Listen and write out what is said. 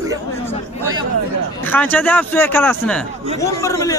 Qancha deyapsiz ikkalasini? 11 million.